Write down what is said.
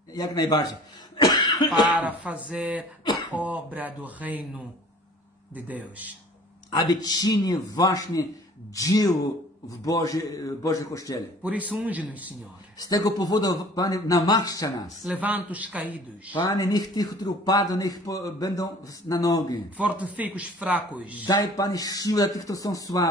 Jak najbardziej. Para fazer a obra do reino de Deus. Aby czynił właśnie dzieło w Bożym Kościele. Por isso, unge-nos, Senhor. Z tego powodu, Panie, namaszcza nas. Levanta os caídos. Panie, niech tych, którzy upadną, niech będą na nogi. Fortifica os fracos. Daj, Panie, siłę tych, którzy są słabi.